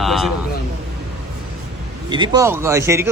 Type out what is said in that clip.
ഇതിപ്പോ ശരിക്കും.